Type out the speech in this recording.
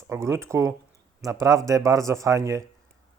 W ogródku naprawdę bardzo fajnie.